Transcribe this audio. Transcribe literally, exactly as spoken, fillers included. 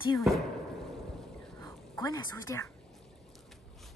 Doing? Goodness, who's there?